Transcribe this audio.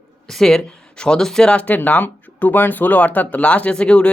সদস্য রাষ্ট্রের নাম 2.16, অর্থাৎ লাস্ট এসএকিউ।